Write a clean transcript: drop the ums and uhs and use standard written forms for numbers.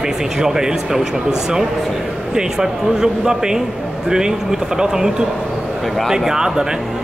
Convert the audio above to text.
A gente joga eles para a última posição. E a gente vai pro jogo da paiN, depende muito, a tabela tá muito pegada, né?